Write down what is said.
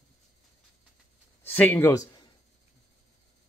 Satan goes,